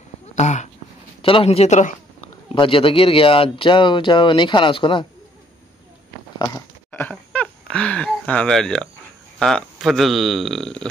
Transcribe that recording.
हाँ चलो नीचे उतरो, भजिया तो गिर गया, जाओ जाओ, नहीं खाना उसको ना। हाँ, बैठ जाओ। हाँ फजल।